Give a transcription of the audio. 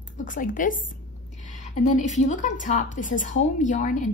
Looks like this. And then if you look on top, this says home, yarn, and